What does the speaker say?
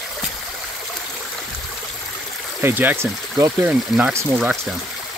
Hey, Jackson, go up there and knock some more rocks down.